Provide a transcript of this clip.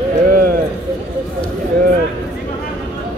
Good. Good.